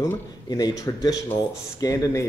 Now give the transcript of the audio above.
In a traditional Scandinavian.